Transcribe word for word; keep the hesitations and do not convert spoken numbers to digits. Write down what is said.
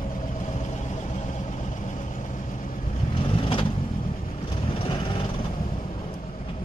(no speech)